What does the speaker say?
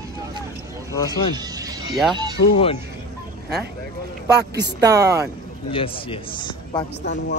Osman. Yeah. Who won? Huh? Pakistan. Yes. Pakistan won.